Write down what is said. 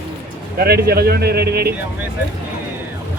Ready, ఎలా చూడండి, ready ready.